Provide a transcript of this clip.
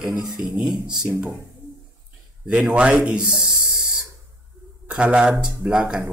Anything simple. Then Y is colored black and